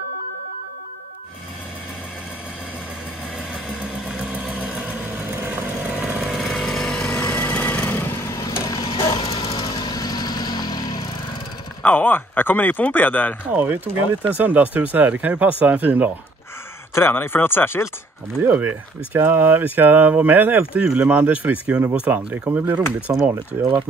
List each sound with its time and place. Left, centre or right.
3.9 s vehicle: centre
5.9 s chainsaw: centre
6.2 s chainsaw: centre
6.5 s vehicle: centre
7.2 s a sound: left
8.3 s a sound: left
8.6 s vehicle: left
11.8 s speech: left
13.5 s speech: right
16.9 s speech: left
18.4 s speech: right